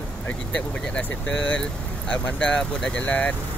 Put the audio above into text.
Arkitek pun banyak dah settle, Armada pun dah jalan.